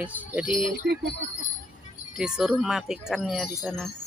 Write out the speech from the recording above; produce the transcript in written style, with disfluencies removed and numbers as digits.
Jadi disuruh matikan ya di sana.